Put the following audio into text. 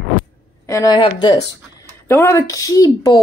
And I have this. Don't have a keyboard.